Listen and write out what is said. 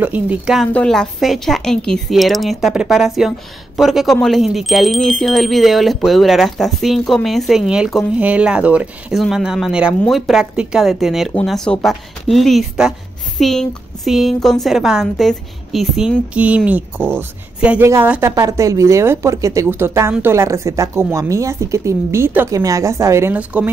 Indicando la fecha en que hicieron esta preparación, porque como les indiqué al inicio del video, les puede durar hasta 5 meses en el congelador. Es una manera muy práctica de tener una sopa lista sin conservantes y sin químicos. Si has llegado a esta parte del video es porque te gustó tanto la receta como a mí, así que te invito a que me hagas saber en los comentarios.